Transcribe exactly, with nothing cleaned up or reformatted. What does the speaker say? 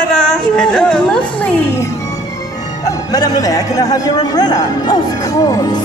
You Hello. Look lovely. Oh, Madame le Maire, can I have your umbrella? Of course.